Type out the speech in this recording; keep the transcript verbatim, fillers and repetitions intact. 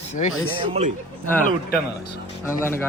നമ്മള് നമ്മള് വിട്ടെന്നാ. അതെന്താണ്?